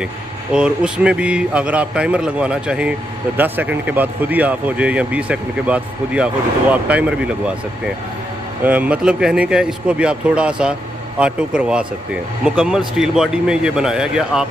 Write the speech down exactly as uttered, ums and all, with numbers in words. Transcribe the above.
और उसमें भी अगर आप टाइमर लगवाना चाहें तो दस सेकंड के बाद खुद ही ऑफ हो जाए या बीस सेकंड के बाद खुद ही ऑफ हो जाए, तो वो आप टाइमर भी लगवा सकते हैं। आ, मतलब कहने का है इसको भी आप थोड़ा सा ऑटो करवा सकते हैं। मुकम्मल स्टील बॉडी में ये बनाया गया। आप।